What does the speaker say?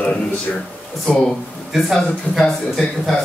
Nuvisphere. So this has a capacity, a tank capacity.